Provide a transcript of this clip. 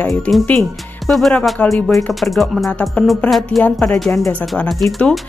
Ayu Ting Ting. Beberapa kali Boy kepergok menatap penuh perhatian pada janda satu anak itu.